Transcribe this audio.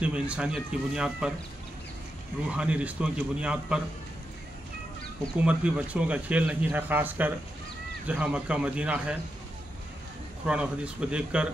में इंसानियत की बुनियाद पर, रूहानी रिश्तों की बुनियाद पर। हुकूमत भी बच्चों का खेल नहीं है, ख़ासकर जहाँ मक्का मदीना है। कुरान और हदीस को देखकर।